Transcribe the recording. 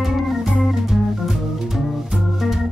(no speech)